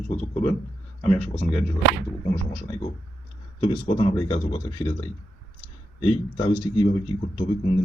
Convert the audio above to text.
যোগাযোগ করবেন, আমি 100% গ্যারান্টি সহ করে দেবো, কোনো সমস্যা নাই গো। তো বেশ, কথা না এই কাজের কথায় ফিরে যাই। এই তাবিজটি কীভাবে কী করতে হবে, কোন দিন।